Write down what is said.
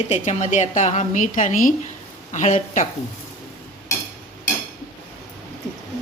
त्याच्यामध्ये आता हा मीठ आणि हळद टाकू.